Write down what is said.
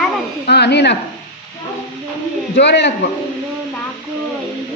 ಹಾಂ, ನೀನು ಹಾಕು, ಜೋರು ಹೇಳಕ್. 4, 5.